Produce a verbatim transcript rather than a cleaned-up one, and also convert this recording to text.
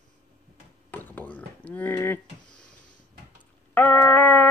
Poika, poika. Mm.